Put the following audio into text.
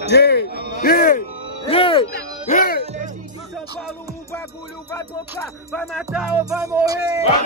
Yeah. Leste de São Paulo, o bagulho vai pocar, vai matar ou vai morrer. Vai.